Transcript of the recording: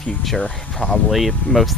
Future, probably, most